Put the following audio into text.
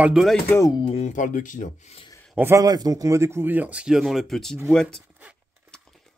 Parle d'Olight là ou on parle de qui là? Enfin bref, donc on va découvrir ce qu'il y a dans la petite boîte.